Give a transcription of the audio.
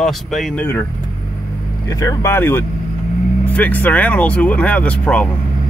Spay neuter. If everybody would fix their animals, we wouldn't have this problem.